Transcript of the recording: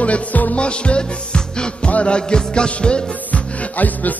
Բոլեց որ մաշվեց, բարակեց քաշվեց, այսպես։